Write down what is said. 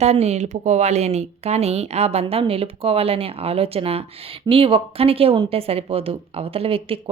నిలుపుకోవాలి అని. కానీ ఆ బంధం నిలుపుకోవాలనే ఆలోచన నీ ఒక్కనికే ఉంటే సరిపోదు, అవతల వ్యక్తికి.